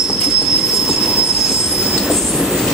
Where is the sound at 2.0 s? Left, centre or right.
Centre.